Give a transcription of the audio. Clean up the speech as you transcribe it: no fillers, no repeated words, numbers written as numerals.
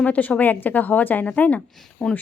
সময় তো সবাই এক জায়গায় হওয়া যায় না, তাই না?